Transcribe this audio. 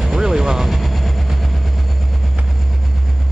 Really wrong.